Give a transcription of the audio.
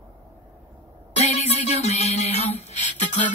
Ladies, leave your man at home. The club.